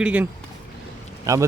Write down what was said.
કે આ.